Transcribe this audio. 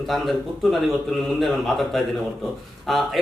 ಸ್ಥಾನದಲ್ಲಿ ಕೂತು ನಾನು ಇವತ್ತು ನಿಮ್ಮ ಮುಂದೆ ನಾನು ಮಾತಾಡ್ತಾ ಇದ್ದೀನಿ ಹೊರತು.